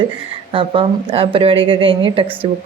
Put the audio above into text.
അപ്പം ആ പരിപാടിയൊക്കെ കഴിഞ്ഞ് ടെക്സ്റ്റ് ബുക്ക്.